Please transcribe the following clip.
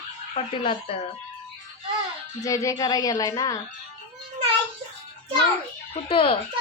हॉटेलात जय जय करा गेलाय ना? मग कुठं?